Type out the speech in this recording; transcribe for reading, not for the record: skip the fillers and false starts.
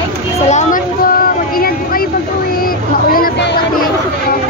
Salamat po. Mag-ingat po kayo pag-uwi. Maulan na po pati.